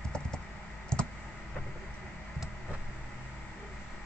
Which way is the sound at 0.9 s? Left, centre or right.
Centre.